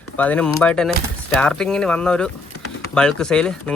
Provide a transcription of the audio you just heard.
അപ്പോൾ അതിന് മുമ്പായിട്ട് തന്നെ സ്റ്റാർട്ടിങ്ങിന് വന്ന ഒരു ബൾക്ക് സെയിൽ.